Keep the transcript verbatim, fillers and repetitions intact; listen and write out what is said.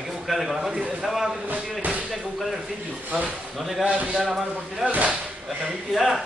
Hay que buscarle con la mano, esa mano que tú metido la izquierdita hay que buscarle el sitio. No negar a tirar la mano por tirarla, también tirar.